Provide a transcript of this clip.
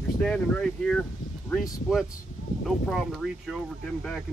You're standing right here, resplits, no problem to reach over, get them back.